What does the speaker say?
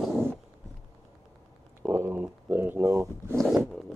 There's no sound.